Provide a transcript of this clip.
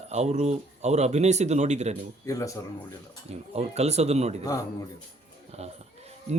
ಅವರು ಅಭಿನಯಿಸಿದ್ದು ನೋಡಿದಿರಾ ನೀವು? ಇಲ್ಲ ಸರ್, ನೋಡಿಲ್ಲ. ನೀವು ಅವ್ರು ಕಲಿಸೋದನ್ನು ನೋಡಿದಿರಾ? ಹಾಂ, ನೋಡಿಲ್ಲ. ಹಾಂ ಹಾಂ.